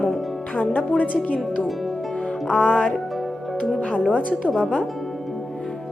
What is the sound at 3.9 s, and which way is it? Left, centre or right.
Speech, right.